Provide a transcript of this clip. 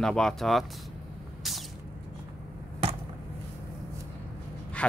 النباتات.